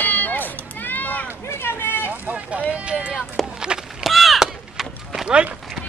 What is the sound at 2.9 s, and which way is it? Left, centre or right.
Speech, right.